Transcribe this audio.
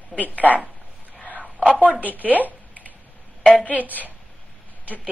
বিজ্ঞান। অপরদিকে এলড্রিচ যুক্তি।